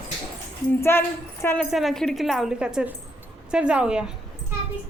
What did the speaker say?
चल चला चला, खिडकी लावली का? चल चल, जाऊया.